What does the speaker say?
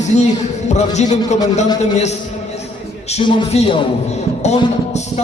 Z nich prawdziwym komendantem jest Szymon Fijał. On